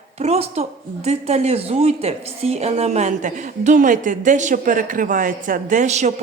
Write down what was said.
Просто деталізуйте всі елементи. Думайте, де що перекривається, де що.